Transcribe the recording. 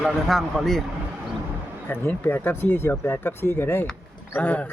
เราเดินทางพอลี่ คันเห็น8กับ4เสียว8กับ4ก็ได้ เออ